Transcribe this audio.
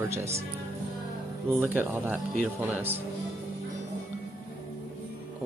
Gorgeous. Look at all that beautifulness.